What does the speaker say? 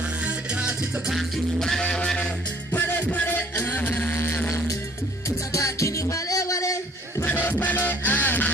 Tutabaki ni wale wale, pale pale, ah. Tutabaki ni wale wale, pale pale, ah.